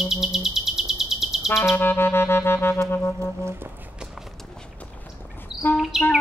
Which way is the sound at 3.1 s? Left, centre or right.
Right.